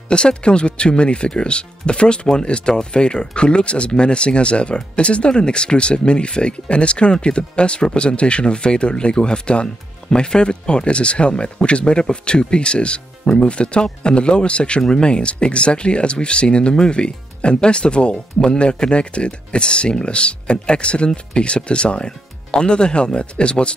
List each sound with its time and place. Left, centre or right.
0.1 s speech: left